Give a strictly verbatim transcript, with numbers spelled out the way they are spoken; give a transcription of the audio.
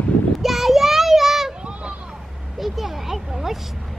Ja, ja, ja.